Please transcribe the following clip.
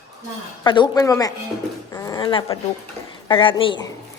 ปลาดุกเป็นบ่แม่ ลาบปลาดุก แล้วก็นี่